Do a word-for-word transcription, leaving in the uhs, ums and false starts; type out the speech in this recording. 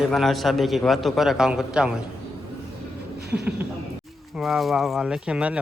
મને હર્ષા બે કંઈક વાતો કરે, કામ કરતા હોય. વાહ વાહ વાહ, લખી મેલે.